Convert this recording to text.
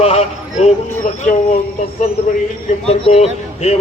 ఓం సత్యం ఓం తత్సవితుర్వరేణ్యం భర్గో దేవ.